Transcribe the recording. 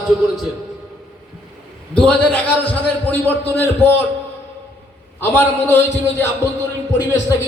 করেছেন। 2011 সালের পরিবর্তনের পর আমার মনে হয়েছিল যে আভ্যন্তরীণ পরিবেশটাকে।